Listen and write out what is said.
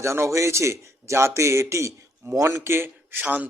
সাজানো হয়েছে যাতে এটি মনকে শান্ত।